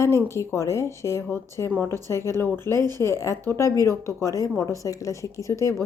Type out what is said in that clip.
ইদানিং কি করে, সে হচ্ছে মোটরসাইকেলে উঠলেই সে এতটা বিরক্ত করে, মোটরসাইকেলে সে কিছুতেই।